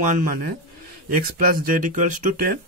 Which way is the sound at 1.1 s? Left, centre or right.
Right.